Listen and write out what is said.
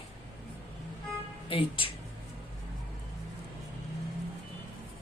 8.